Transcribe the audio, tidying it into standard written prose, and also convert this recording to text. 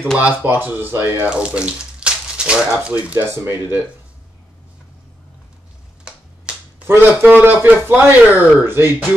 The last boxes I opened, where I absolutely decimated it. For the Philadelphia Flyers, a